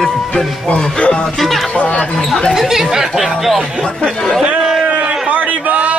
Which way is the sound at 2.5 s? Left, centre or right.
Centre.